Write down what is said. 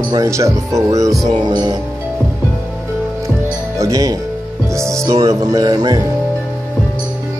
Bring chapter 4 real soon, man. Again, this is the story of a married man.